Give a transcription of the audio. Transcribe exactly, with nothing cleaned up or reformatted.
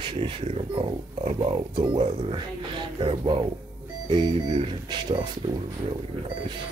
About about the weather and about ages and stuff. It was really nice.